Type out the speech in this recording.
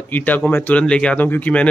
ईटा को मैं तुरंत लेके आता हूँ, क्योंकि मैंने।